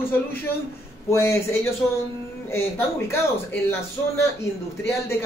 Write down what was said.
Solution, pues ellos están ubicados en la zona industrial de